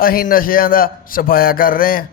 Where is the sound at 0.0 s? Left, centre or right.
Left.